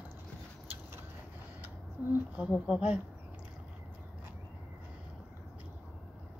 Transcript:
ขอโทษขออภัย